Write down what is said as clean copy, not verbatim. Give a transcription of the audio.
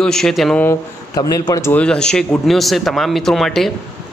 છે તેનું થંબનેલ પણ જોયું જ હશે. ગુડ ન્યૂઝ છે તમામ મિત્રો માટે.